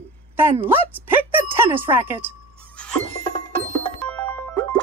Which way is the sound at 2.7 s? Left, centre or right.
Centre.